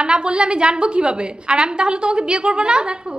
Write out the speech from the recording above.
না বললে আমি জানবো কিভাবে? আর আমি তাহলে তোমাকে বিয়ে করবো না। দেখো।